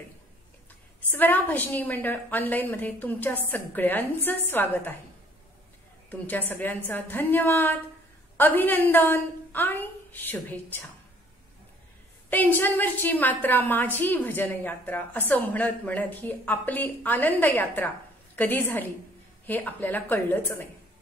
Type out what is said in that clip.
स्वरा भजनी मंडळ ऑनलाईन मध्ये तुमच्या सगळ्यांचं स्वागत आहे. तुमच्या सगळ्यांचा धन्यवाद, अभिनंदन आणि शुभेच्छा. टेन्शनवरची मात्रा माझी भजन यात्रा असं म्हणत म्हणत ही आपली आनंद यात्रा कधी झाली हे आपल्याला कळलंच नाही.